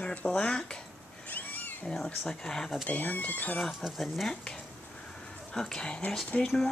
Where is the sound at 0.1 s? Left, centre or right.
Left.